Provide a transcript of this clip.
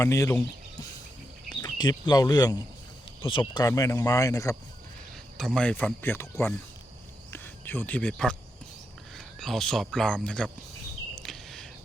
วันนี้ลง คลิปเล่าเรื่อง ประสบการณ์แม่นางไม้นะครับ ทำให้ฝันเปียกทุกวัน ช่วงที่ไปพัก รอสอบรามนะครับ